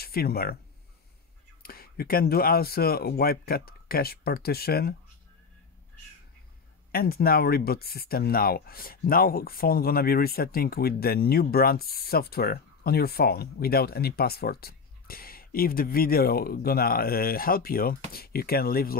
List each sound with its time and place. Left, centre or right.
0.0 s speech: left
1.6 s speech: left
6.9 s speech: left